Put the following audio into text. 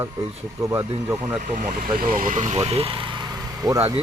ওই শুক্রবার দিন যখন একটা মোটরসাইকেল অঘটন ঘটে, ওর আগে।